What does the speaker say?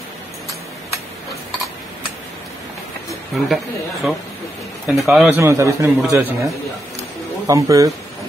வந்துட்டேன். ஸோ இந்த car wash நம்ம சர்வீஸ் பண்ணி முடிச்சாச்சுங்க. பம்பு.